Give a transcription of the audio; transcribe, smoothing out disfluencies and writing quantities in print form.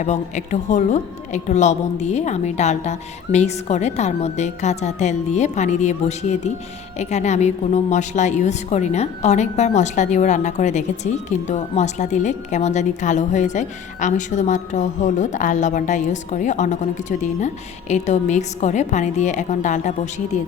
এবং একটু হলুদ, একটু লবণ দিয়ে আমি ডালটা মিক্স করে তার মধ্যে কাঁচা তেল দিয়ে পানি দিয়ে বসিয়ে দিই। এখানে আমি কোনো মশলা ইউজ করি না। অনেকবার মশলা দিয়েও রান্না করে দেখেছি, কিন্তু মশলা দিলে কেমন জানি কালো হয়ে যায়। আমি শুধুমাত্র হলুদ আর লবণটা ইউজ করি, অন্য কোনো কিছু দিই না। এই তো মিক্স করে পানি দিয়ে এখন ডালটা বসিয়ে দিয়ে।